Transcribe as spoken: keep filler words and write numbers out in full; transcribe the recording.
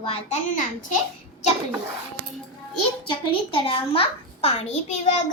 વાર્તાનું નામ છે ચકલી. એક ચકલી તળાવમાં પાણી પીવા.